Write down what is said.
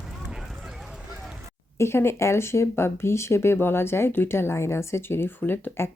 এখানে এল শেপ বা ভি শেপে বলা যায় দুইটা লাইন আছে চেরি ফুলের। তো এক